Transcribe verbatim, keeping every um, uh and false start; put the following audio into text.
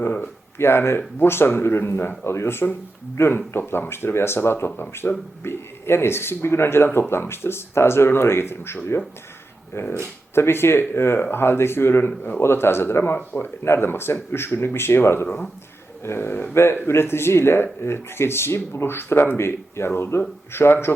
Yani Bursa'nın ürününü alıyorsun, dün toplanmıştır veya sabah toplanmıştır. Bir, en eskisi bir gün önceden toplanmıştır. Taze ürünü oraya getirmiş oluyor. E, tabii ki e, haldeki ürün e, o da tazedir ama o, nereden baksan üç günlük bir şeyi vardır onun. E, ve üreticiyle e, tüketiciyi buluşturan bir yer oldu. Şu an çok